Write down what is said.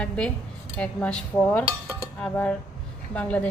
লাগবে। এক মাস পর আবার বাংলাদেশ।